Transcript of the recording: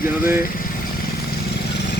ജനതയെ.